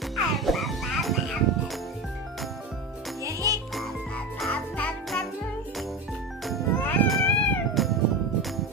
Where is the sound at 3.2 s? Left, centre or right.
Right.